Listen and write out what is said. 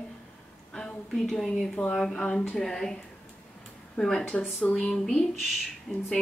I will be doing a vlog on today. We went to Saline Beach in St.